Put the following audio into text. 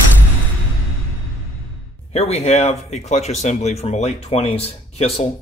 Here we have a clutch assembly from a late 20s Kissel.